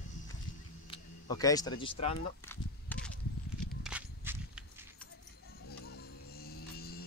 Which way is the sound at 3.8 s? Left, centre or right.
Centre.